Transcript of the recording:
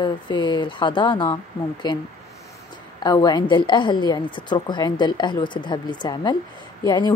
في الحضانة ممكن، أو عند الأهل، يعني تتركه عند الأهل وتذهب لتعمل يعني.